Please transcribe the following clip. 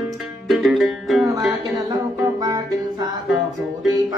Ba kin lẩu cốc ba kin sa cốc sổ ti